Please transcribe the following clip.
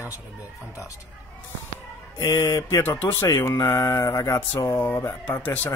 Sarebbe fantastico. E Pietro, tu sei un ragazzo, vabbè, a parte essere